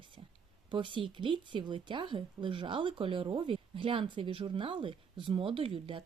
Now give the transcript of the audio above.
По всій клітці в летяги лежали кольорові глянцеві журнали з модою для.